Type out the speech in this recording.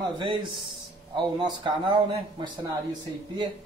Uma vez ao nosso canal, né? Marcenaria CIP.